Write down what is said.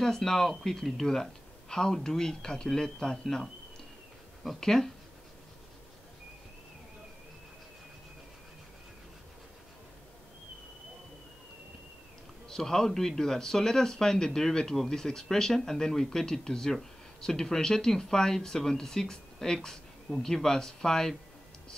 Let us now quickly do that. How do we calculate that now? Okay. So how do we do that? So let us find the derivative of this expression and then we equate it to 0. So differentiating 576x will give us 5.